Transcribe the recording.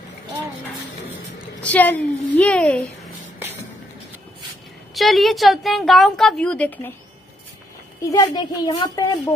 चलिए चलिए चलते हैं गांव का व्यू देखने। इधर देखिए, यहाँ पे है।